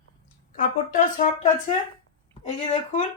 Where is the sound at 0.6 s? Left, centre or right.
Left.